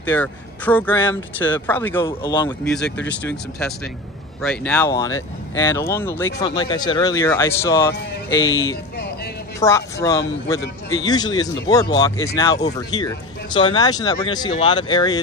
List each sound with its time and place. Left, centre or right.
0.1 s speech: centre
2.0 s speech: centre
4.4 s speech: centre
8.4 s speech: left
9.6 s speech: centre